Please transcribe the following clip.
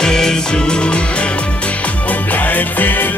Besuchen und bleib für